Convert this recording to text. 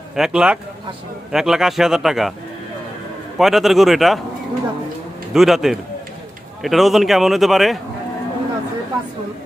1,80,000 টাকা। কয় দাঁতের গরু এটা? দুই দাঁতের। এটার ওজন কেমন হতে পারে?